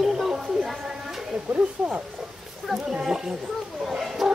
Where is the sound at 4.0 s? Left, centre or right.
Centre.